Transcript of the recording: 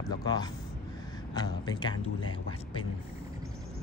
แล้วก็ เป็นการดูแลวัดเป็น